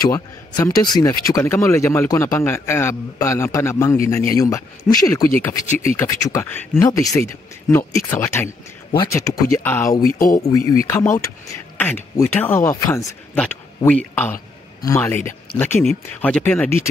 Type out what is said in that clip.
Sometimes inafichuka, ni kama yule jamaa alikuwa anapana bangi ndani ya nyumba, mwisho ilikuja ikafichuka. Now they said, "No, it's our time, wacha tukuje, we come out and we tell our fans that we are married," lakini hawajapeana details.